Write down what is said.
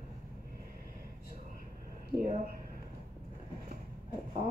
So yeah.